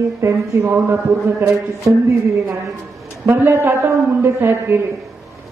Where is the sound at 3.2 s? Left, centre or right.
Right.